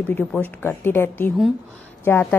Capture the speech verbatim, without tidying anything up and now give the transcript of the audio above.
Video post करती रहती हूँ ज़्यादातर।